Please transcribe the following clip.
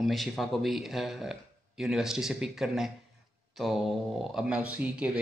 उम्मे शिफा को भी यूनिवर्सिटी से पिक करना है, तो अब मैं उसी के।